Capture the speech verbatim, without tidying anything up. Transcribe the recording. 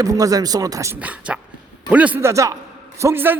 분간사님 송으로 타십니다. 자, 올렸습니다. 자, 송지사.